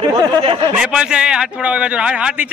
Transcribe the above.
नेपाल से आए, हाथ थोड़ा बाजू, हाथ नीचे।